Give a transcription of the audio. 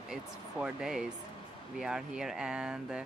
It's 4 days we are here, and